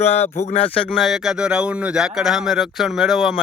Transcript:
આ ફૂગનાશકના એકાદો રાઉન્ડનું ઝાકળ સામે રક્ષણ મેળવવા.